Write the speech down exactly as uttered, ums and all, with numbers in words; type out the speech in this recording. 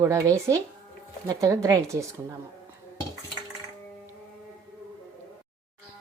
కూడా వేసి మెత్తగా గ్రైండ్ చేసుకుందాము.